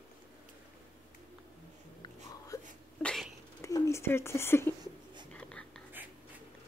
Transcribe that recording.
Then he starts to sing.